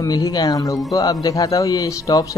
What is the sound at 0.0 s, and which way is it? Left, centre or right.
Speech, left.